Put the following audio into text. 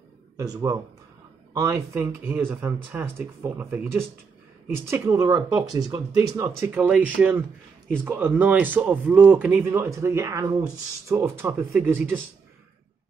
as well. I think he is a fantastic Fortnite figure. He's ticking all the right boxes. He's got decent articulation. He's got a nice sort of look, and even not into the animal sort of type of figures, he just